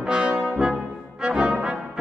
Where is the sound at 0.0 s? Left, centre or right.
Right.